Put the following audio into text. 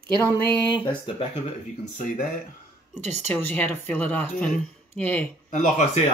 Get on there. That's the back of it, if you can see that. It just tells you how to fill it up and yeah. And like I said,